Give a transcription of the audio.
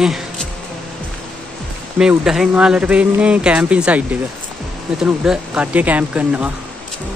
මේ උඩහෙන් ඔයාලට පේන්නේ කැම්පින් සයිට් එක. මෙතන උඩ කට්ටිය කැම්ප් කරනවා.